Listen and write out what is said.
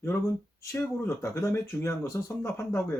여러분 최고로 좋다. 그 다음에 중요한 것은 선납한다고.